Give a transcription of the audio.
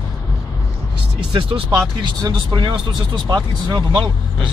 I s cestou zpátky, když to jsem to srovnal s tou cestou zpátky, co jsem jel pomalu, takže